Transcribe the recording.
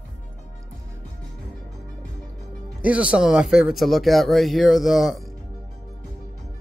These are some of my favorite to look at right here. The